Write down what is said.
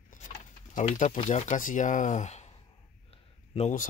Ahorita pues ya casi ya no usa.